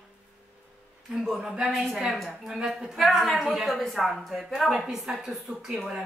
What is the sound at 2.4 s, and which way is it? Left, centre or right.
A woman's voice, centre.